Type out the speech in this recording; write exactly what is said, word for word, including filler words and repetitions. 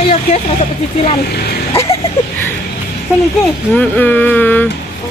Ayo guys, masuk pecicilan. Sing iki. Heeh.